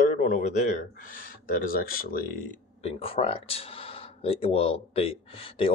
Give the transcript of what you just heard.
Third one over there that has actually been cracked. They